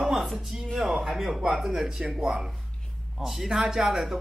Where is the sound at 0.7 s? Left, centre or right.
Centre.